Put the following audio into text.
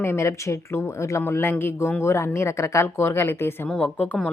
మేము మిరప చెట్లు, ఇట్లా ముల్లంగి, గోంగూర అన్ని రకరకాల కూరగాయలు అయితే వేసాము. ఒక్కొక్క.